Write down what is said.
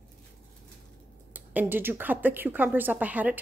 And did you cut the cucumbers up ahead of